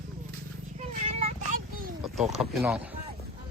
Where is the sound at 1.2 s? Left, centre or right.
Right.